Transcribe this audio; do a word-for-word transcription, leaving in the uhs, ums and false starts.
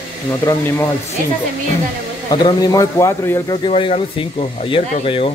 Nosotros vinimos al cinco. Nosotros vinimos el cuatro y él creo que iba a llegar al cinco. Ayer creo que llegó.